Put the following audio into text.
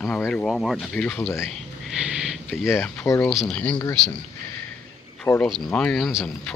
On my way to Walmart on a beautiful day. But yeah, portals and Ingress and portals and Mayans and